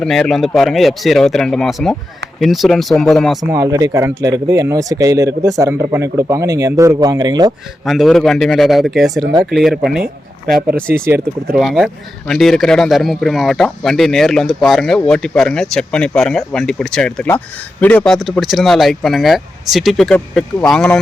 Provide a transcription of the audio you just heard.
நேரில் வந்து பாருங்கள். எஃப்சி 22 மாதமும் இன்சூரன்ஸ் 9 மாதமும் ஆல்ரெடி கரண்ட்டில் இருக்குது. என்ஓசி கையில் இருக்குது. சரண்டர் பண்ணி கொடுப்பாங்க. நீங்கள் எந்த ஊருக்கு வாங்குறீங்களோ அந்த ஊருக்கு வண்டி மேலே ஏதாவது கேஸ் இருந்தால் கிளியர் பண்ணி பேப்பர் சிசி எடுத்து கொடுத்துருவாங்க. வண்டி இருக்கிற இடம் தருமபுரி மாவட்டம். வண்டி நேரில் வந்து பாருங்கள், ஓட்டி பாருங்கள், செக் பண்ணி பாருங்கள். வண்டி பிடிச்சா எடுத்துக்கலாம். வீடியோ பார்த்துட்டு பிடிச்சிருந்தா லைக் பண்ணுங்கள். City pickup big வாங்கணும்.